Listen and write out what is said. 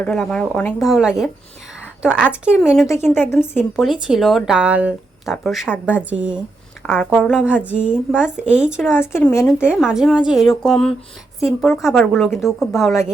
ডাল আমার অনেক ভালো লাগে। তো আজকের মেনুতে কিন্তু একদম সিম্পলই ছিল, ডাল, তারপর শাক ভাজি আর করলা ভাজি, বাস এই ছিল আজকের মেনুতে। মাঝে মাঝে এরকম সিম্পল খাবারগুলো কিন্তু খুব ভালো লাগে।